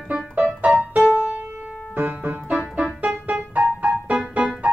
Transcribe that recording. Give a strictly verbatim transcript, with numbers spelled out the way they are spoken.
(no speech)